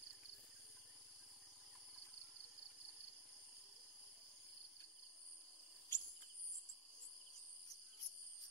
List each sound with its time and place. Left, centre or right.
5.9 s cricket: left